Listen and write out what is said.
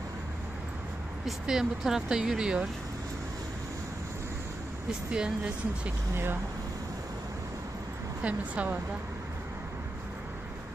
İsteyen bu tarafta yürüyor. İsteyen resim çekiniyor. Temiz havada.